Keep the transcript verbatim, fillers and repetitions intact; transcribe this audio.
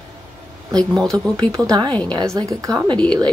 like multiple people dying as like a comedy. Like.